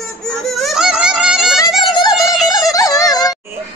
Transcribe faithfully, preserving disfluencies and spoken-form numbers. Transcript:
अच्छा।